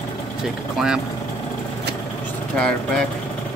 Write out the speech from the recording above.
Take a clamp, push the tire back.